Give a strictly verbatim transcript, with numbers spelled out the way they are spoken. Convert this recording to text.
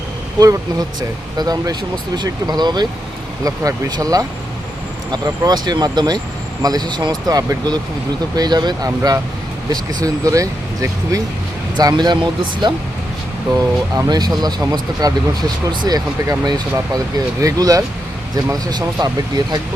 পরিবর্তন হচ্ছে। তাতে আমরা এই সমস্ত বিষয় একটু ভালোভাবে লক্ষ্য রাখবো ইনশাল্লাহ। আপনারা প্রবাস টিভির মাধ্যমে মালয়েশিয়ার সমস্ত আপডেটগুলো খুব দ্রুত পেয়ে যাবেন। আমরা বেশ কিছুদিন ধরে যে খুবই ঝামেলার মধ্যে ছিলাম, তো আমরা ইনশাল্লাহ সমস্ত কার্যক্রম শেষ করছি। এখন থেকে আমরা ইনশাল্লাহ আপনাদেরকে রেগুলার যে মালয়েশিয়ার সমস্ত আপডেট দিয়ে থাকবো।